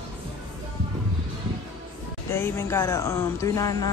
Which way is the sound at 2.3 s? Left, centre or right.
Centre.